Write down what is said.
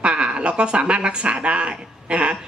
ป่าเราก็สามารถรักษาได้นะคะ